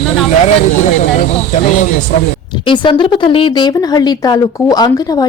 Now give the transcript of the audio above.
ಯಾರ್ಯಾರು ಇದ್ದೀರ ಅಂತಂದ್ರೆ ಕೆಲವೊಂದು ಈ ಸಂದರ್ಭದಲ್ಲಿ ದೇವನಹಳ್ಳಿ ತಾಲೂಕು ಅಂಗನವಾಡಿ.